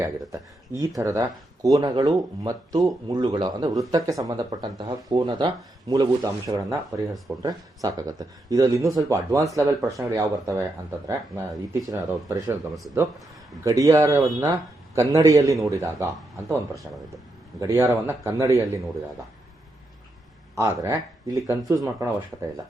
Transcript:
ಆಗಿರುತ್ತೆ. ಈ ಥರದ ಕೋನಗಳು ಮತ್ತು ಮುಳ್ಳುಗಳು, ಅಂದರೆ ವೃತ್ತಕ್ಕೆ ಸಂಬಂಧಪಟ್ಟಂತಹ ಕೋನದ ಮೂಲಭೂತ ಅಂಶಗಳನ್ನು ಪರಿಹರಿಸ್ಕೊಂಡ್ರೆ ಸಾಕಾಗುತ್ತೆ. ಇದರಲ್ಲಿ ಇನ್ನೂ ಸ್ವಲ್ಪ ಅಡ್ವಾನ್ಸ್ ಲೆವೆಲ್ ಪ್ರಶ್ನೆಗಳು ಯಾವ ಬರ್ತವೆ ಅಂತಂದರೆ, ಇತ್ತೀಚಿನ ಪರೀಕ್ಷೆಯಲ್ಲಿ ಗಮನಿಸಿದ್ದು, ಗಡಿಯಾರವನ್ನು ಕನ್ನಡಿಯಲ್ಲಿ ನೋಡಿದಾಗ ಅಂತ ಒಂದು ಪ್ರಶ್ನೆ ಬಂದಿತ್ತು. ಗಡಿಯಾರವನ್ನು ಕನ್ನಡಿಯಲ್ಲಿ ನೋಡಿದಾಗ. ಆದರೆ ಇಲ್ಲಿ ಕನ್ಫ್ಯೂಸ್ ಮಾಡ್ಕೊಳ್ಳೋ ಅವಶ್ಯಕತೆ ಇಲ್ಲ.